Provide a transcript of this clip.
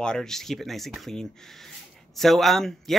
Water just to keep it nice and clean. So, yeah.